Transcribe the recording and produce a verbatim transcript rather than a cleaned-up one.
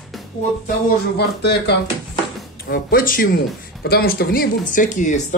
от того же Вартека. Почему? Потому что в ней будут всякие